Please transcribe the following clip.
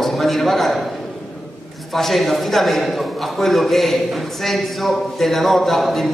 In maniera pacata, facendo affidamento a quello che è il senso della nota del